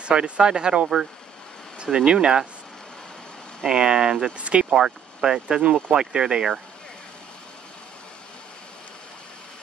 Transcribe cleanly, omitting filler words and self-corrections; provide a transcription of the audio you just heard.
So I decided to head over to the new nest and at the skate park, but it doesn't look like they're there.